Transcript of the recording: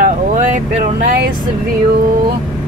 Oy, pero nice view.